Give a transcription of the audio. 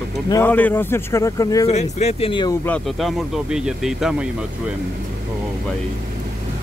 Ne, ali Rosnička reka nije velika. Sretenije u blato, tamo možda obiđete i tamo ima, čujem, ovaj.